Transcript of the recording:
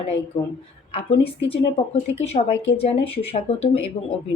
আলাইকুম। আপনিস কিচেনের পক্ষ থেকে সবাইকে জানাই সুস্বাগতম এবং অভিনন্দন।